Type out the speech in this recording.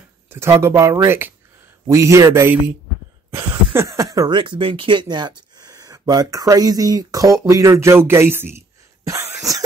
To talk about Rick, we here, baby. Rick's been kidnapped by crazy cult leader Joe Gacy.